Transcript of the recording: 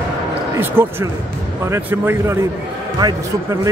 Iskočili, pa recimo igrali, ajde, Super.